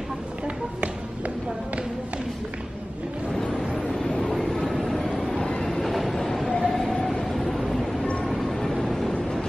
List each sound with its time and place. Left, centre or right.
3.3 s a sound: centre
4.2 s vehicle: centre
5.2 s train: centre
7.2 s vehicle: centre
8.5 s vehicle: centre